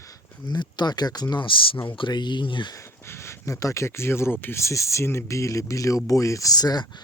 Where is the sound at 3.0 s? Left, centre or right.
Left.